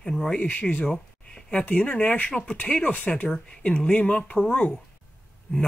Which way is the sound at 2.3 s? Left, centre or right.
Left.